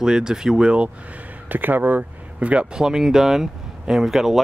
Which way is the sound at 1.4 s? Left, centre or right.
Right.